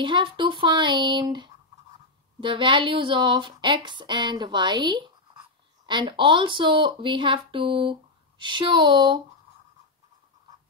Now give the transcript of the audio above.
We have to find the values of x and y, and also we have to show